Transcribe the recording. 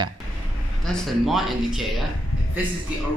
That's the mod indicator, and this is the